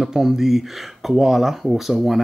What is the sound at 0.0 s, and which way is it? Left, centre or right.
Speech, centre.